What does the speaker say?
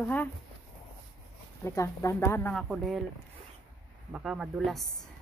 Ha? Halika, dahan-dahan lang ako dahil baka madulas.